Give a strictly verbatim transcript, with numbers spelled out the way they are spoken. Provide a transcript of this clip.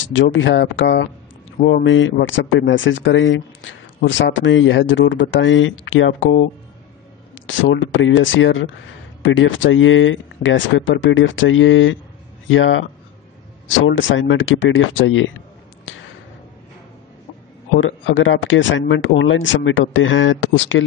जो भी है आपका, वो हमें व्हाट्सएप पे मैसेज करें और साथ में यह ज़रूर बताएं कि आपको sold previous year P D F चाहिए, gas paper P D F चाहिए या सोल्ड असाइनमेंट की P D F चाहिए। और अगर आपके assignment online submit होते हैं तो उसके।